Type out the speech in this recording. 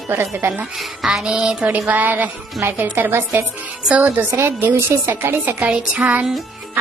Chorus देताना आणि थोडीफार मैफिल तर बसतेच. सो दुसऱ्या दिवशी सकाळी सकाळी छान.